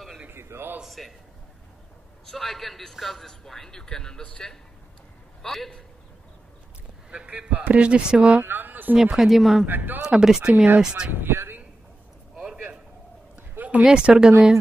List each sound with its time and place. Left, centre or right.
0.3 s a sound: right
0.8 s a man's voice: centre
2.2 s a man's voice: centre
7.1 s speech: centre
7.5 s speech: right
8.4 s a sound: right
8.9 s a man's voice: centre
9.7 s speech: right
10.0 s speech: centre
11.1 s speech: right
13.4 s a sound: right
13.8 s speech: centre